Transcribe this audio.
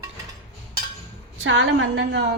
చాలా మందంగా.